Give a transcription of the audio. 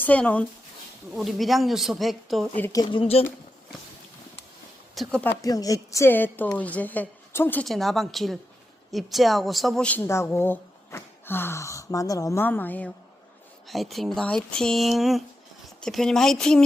해놓은 우리 미량요소 100도 이렇게 융전 특급 밥병 액제 또 이제 총채제 나방길 입제하고 써보신다고. 아, 마늘 어마어마해요. 화이팅입니다. 화이팅. 대표님 화이팅.